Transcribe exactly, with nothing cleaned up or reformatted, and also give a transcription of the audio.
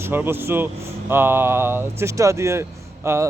সর্বোচ্চ চেষ্টা দিয়ে।